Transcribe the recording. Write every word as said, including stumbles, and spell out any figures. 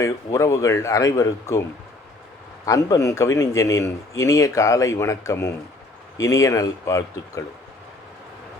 உறவுகள் அனைவருக்கும் அன்பன் கவிநெஞ்சனின் இனிய காலை வணக்கமும் இனிய நல் வாழ்த்துக்களும்.